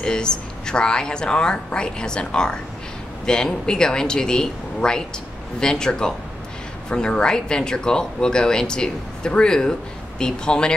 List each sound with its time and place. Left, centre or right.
0.0 s speech: centre